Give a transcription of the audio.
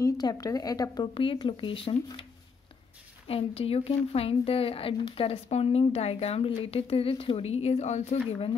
Each chapter at appropriate location, and you can find the corresponding diagram related to the theory is also given.